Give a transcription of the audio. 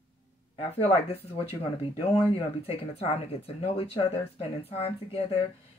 I feel like this is what you're going to be doing. You're going to be taking the time to get to know each other, spending time together.